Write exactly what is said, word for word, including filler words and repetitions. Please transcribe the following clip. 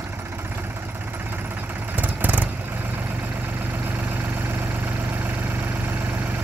(no speech)